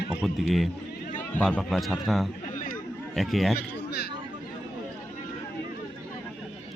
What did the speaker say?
অপরদিকে বারবাকড়া ছাতনা 1-1।